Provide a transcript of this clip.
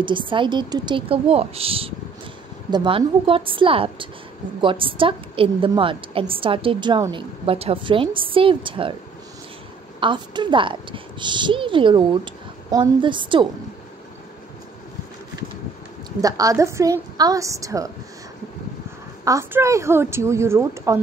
Decided to take a wash. The one who got slapped got stuck in the mud and started drowning, but her friend saved her. After that, she wrote on the stone. The other friend asked her, "After I hurt you, you wrote on